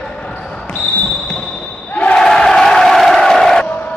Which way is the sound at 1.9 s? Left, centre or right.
Left.